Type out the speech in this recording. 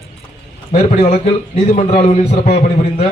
மேற்படி வழக்கில் நீதிமன்ற அலுவலில் சிறப்பாக பணிபுரிந்த.